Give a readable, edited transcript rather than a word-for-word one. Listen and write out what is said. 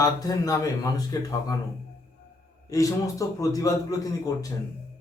শ্রাদ্ধের নামে মানুষকে ঠকানো, এই সমস্ত প্রতিবাদগুলো তিনি করছেন।